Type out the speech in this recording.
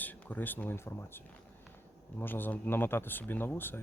Корисну інформацію. Можна намотати собі на вуса.